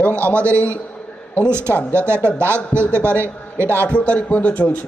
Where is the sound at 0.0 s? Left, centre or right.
Right.